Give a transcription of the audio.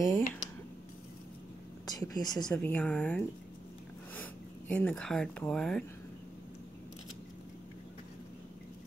Two pieces of yarn in the cardboard.